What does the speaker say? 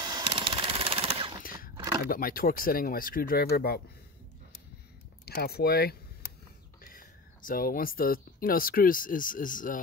I've got my torque setting on my screwdriver about halfway. So once the screw is